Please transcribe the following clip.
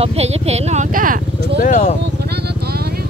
Phê chứ phê nó cả. Thế à?